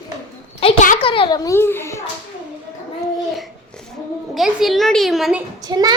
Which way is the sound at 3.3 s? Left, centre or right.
Centre.